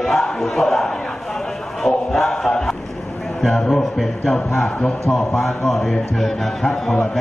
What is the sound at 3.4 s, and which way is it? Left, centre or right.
A man's voice, centre.